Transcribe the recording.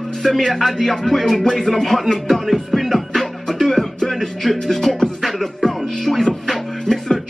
Send me an addy, I put in ways and I'm hunting them down. They spin that block, I do it and burn the strip. This coke cause instead of the brown. Shorty's a fuck, mixing the.